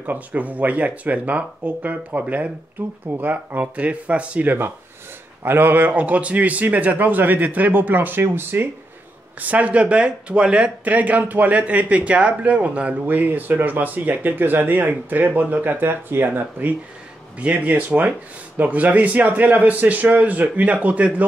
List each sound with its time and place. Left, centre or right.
0.0 s speech: right
4.5 s speech: right
9.4 s speech: right